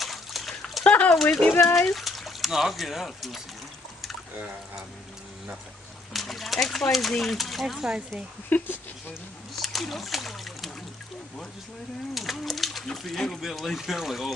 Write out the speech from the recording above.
With you guys? No, I'll get out if he wants to get out. Nothing. XYZ. XYZ. Just lay down. What? Just lay down. You ain't gonna be able to lay down like all.